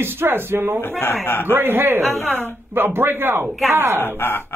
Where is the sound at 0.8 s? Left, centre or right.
Left.